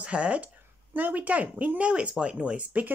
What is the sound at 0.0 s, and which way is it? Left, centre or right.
Speech, right.